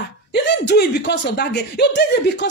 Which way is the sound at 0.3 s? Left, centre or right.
Left.